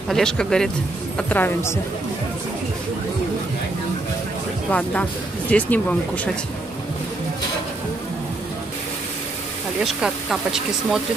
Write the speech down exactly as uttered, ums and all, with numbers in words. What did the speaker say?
Олежка говорит, отравимся. Ладно, здесь не будем кушать. Олежка тапочки смотрит.